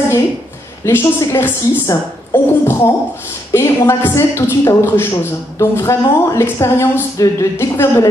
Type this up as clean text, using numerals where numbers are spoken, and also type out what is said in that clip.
Y est, les choses s'éclaircissent, on comprend et on accède tout de suite à autre chose. Donc vraiment, l'expérience de découverte de la